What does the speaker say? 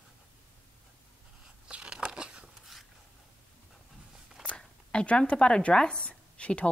I dreamt about a dress, she told.